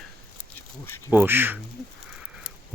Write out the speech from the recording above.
Boş gibi. Boş.